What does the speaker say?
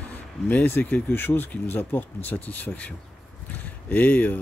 Mais c'est quelque chose qui nous apporte une satisfaction. Et